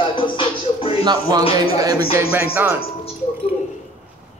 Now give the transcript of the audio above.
Not one gang, nigga, every gang bang done.